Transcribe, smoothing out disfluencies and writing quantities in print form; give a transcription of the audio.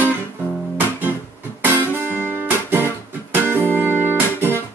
(no speech)